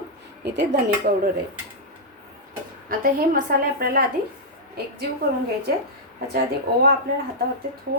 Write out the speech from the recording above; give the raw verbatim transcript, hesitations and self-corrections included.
इथे धने पावडर आहे. आता हे मसाले आपल्याला आधी एकजीव करून घ्यायचे. त्याच्या आधी ओवा आपल्याला हातावरती थोडं.